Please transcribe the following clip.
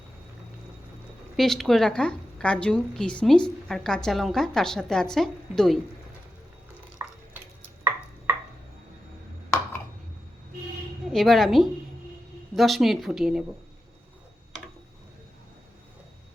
Paste করে রাখা কাজু, কিশমিশ আর কাঁচা লঙ্কা, তার সাথে আছে দই। এবার আমি 10 মিনিট ফুটিয়ে নেব।